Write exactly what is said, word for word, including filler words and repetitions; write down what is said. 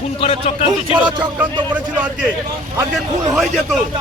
খুন করার চক্রান্ত খুন করার চক্রান্ত করেছিল আজকে, আজকে খুন হয়ে যেত।